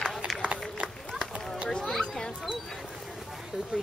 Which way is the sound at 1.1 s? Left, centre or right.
Right.